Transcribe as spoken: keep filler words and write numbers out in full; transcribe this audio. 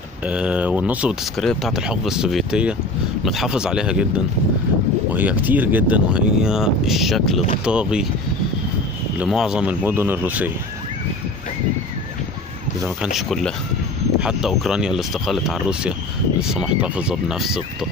آه، والنصب التذكارية بتاعت الحقبة السوفيتية متحافظ عليها جدا، وهي كتير جدا، وهي الشكل الطاغي لمعظم المدن الروسية إذا ما كانش كلها. حتى أوكرانيا اللي استقلت عن روسيا لسه محتفظة بنفس الطابع.